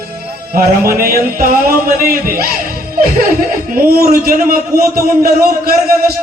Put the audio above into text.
ಅರಮನೆಯಂತ ಮನೆ ಇದೆ. ಮೂರು ಜನ್ಮ ಕೂತು ಉಂಡರೂ ಕರಗದಷ್ಟು.